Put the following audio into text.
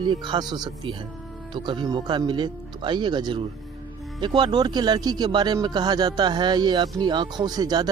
लिए खास हो सकती है, तो कभी मौका मिले तो आइएगा ज़रूर। इक्वाडोर के लड़की के बारे में कहा जाता है ये अपनी आंखों से ज़्यादा।